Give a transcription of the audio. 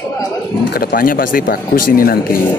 Kedepannya pasti bagus ini nanti.